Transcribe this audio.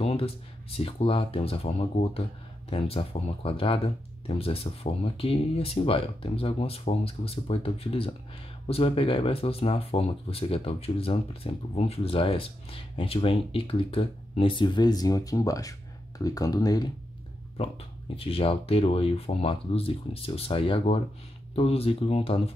Redondas, circular, temos a forma gota, temos a forma quadrada, temos essa forma aqui e assim vai, ó. Temos algumas formas que você pode estar utilizando. Você vai pegar e vai selecionar a forma que você quer estar utilizando. Por exemplo, vamos utilizar essa. A gente vem e clica nesse Vzinho aqui embaixo. Clicando nele, pronto. A gente já alterou aí o formato dos ícones. Se eu sair agora, todos os ícones vão estar no